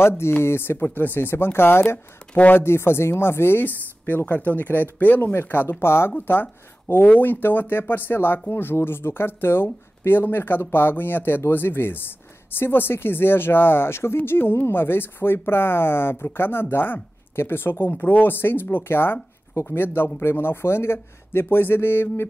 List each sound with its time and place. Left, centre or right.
0.2 s speech: left
2.3 s speech: left
2.6 s speech: left
6.1 s speech: left